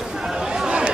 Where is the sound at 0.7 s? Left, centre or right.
Right.